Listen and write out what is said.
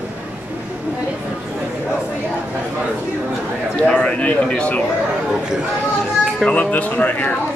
All right, now you can do silver. Okay. I love this one right here.